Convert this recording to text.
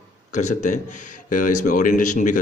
कर सकते हैं, इसमें ओरिएंटेशन भी कर।